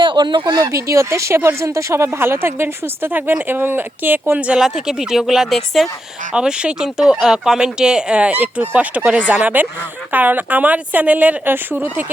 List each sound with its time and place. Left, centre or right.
0.6 s speech: right
2.1 s a woman's voice: right
3.1 s a woman's voice: right
4.4 s speech: right
4.6 s speech: centre
6.3 s speech: centre
8.3 s a woman's voice: right
11.5 s a woman's voice: right